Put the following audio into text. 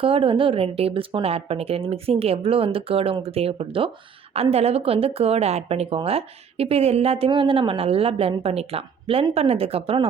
Curd வந்து ஒரு 2 table spoon add பண்ணிக்கிறேன். இந்த மிக்சிங்க்கு எவ்வளோ வந்து கேர்டு உங்களுக்கு தேவைப்படுதோ அந்த அளவுக்கு வந்து கேர்டு ஆட் பண்ணிக்கோங்க. இப்போ இது எல்லாத்தையுமே வந்து நம்ம நல்லா பிளெண்ட் பண்ணிக்கலாம். பிளெண்ட் பண்ணதுக்கப்புறம்.